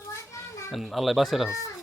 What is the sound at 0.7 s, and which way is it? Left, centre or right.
Speech, centre.